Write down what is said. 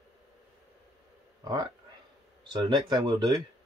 Alright, so the next thing we'll do